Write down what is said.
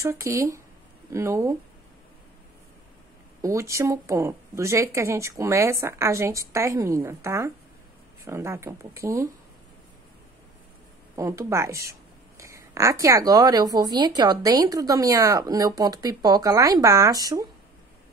Aqui no último ponto. Do jeito que a gente começa, a gente termina, tá? Deixa eu andar aqui um pouquinho. Ponto baixo. Aqui agora, eu vou vir aqui, ó, dentro do meu ponto pipoca lá embaixo.